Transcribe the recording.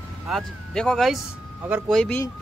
आज देखो गाइस, अगर कोई भी।